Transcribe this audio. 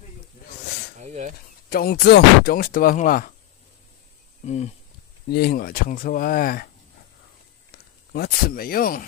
Chong tsu, chong shi ba hung la. Ni nga chang so ai. Nga tsi me yong.